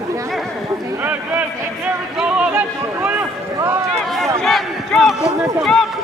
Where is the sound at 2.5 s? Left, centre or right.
Right.